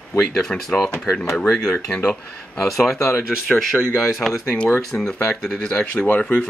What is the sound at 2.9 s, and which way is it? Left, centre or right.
Speech, left.